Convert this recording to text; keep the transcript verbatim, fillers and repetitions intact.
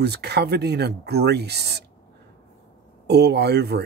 Was covered in a grease all over it.